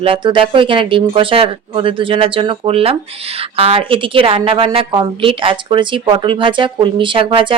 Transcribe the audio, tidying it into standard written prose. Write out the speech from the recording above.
তো দেখো এখানে ডিম কষা ওদের দুজনের জন্য করলাম। আর এদিকে রান্না বান্না কমপ্লিট। আজ করেছি পটল ভাজা, কলমি শাক ভাজা।